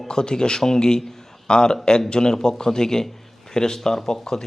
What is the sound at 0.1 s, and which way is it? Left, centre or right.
A man's voice, left.